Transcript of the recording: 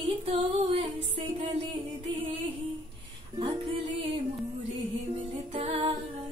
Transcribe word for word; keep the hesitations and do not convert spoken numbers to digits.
तो ऐसे गले दे ही अगले मोरे ही मिलता।